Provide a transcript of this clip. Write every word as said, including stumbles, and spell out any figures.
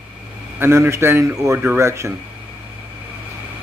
An understanding or direction.